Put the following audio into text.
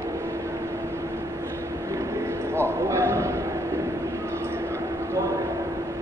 哦。